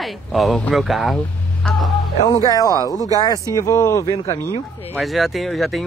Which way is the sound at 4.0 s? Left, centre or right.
Left.